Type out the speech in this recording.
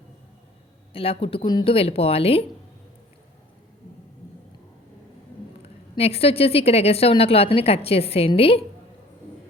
ఇలా కుట్టుకుంటూ వెళ్ళిపోవాలి. నెక్స్ట్ వచ్చేసి ఇక్కడ ఎగస్ట్రా ఉన్న క్లాత్ని కట్ చేసేయండి.